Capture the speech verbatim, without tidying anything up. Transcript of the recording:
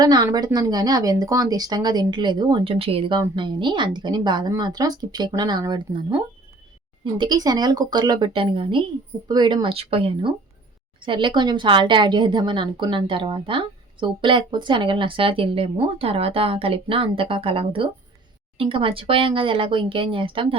నానబెడుతున్నాను కానీ అవి ఎందుకో అంత ఇష్టంగా తింటలేదు, కొంచెం చేదుగా ఉంటున్నాయని. అందుకని బాదం మాత్రం స్కిప్ చేయకుండా నానబెడుతున్నాను. ఇంతకీ శనగలు కుక్కర్లో పెట్టాను కానీ ఉప్పు వేయడం మర్చిపోయాను. సర్లే కొంచెం సాల్ట్ యాడ్ చేద్దామని అనుకున్నాను తర్వాత. సో ఉప్పు లేకపోతే శనగలు అస్సలు తినలేము. తర్వాత కలిపినా అంతగా కలవదు. ఇంకా మర్చిపోయాం కదా ఎలాగో, ఇంకేం చేస్తాం.